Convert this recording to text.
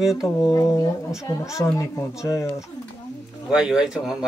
तो वो उसको नुकसान नहीं पहुंच जाए। और वही तो हम।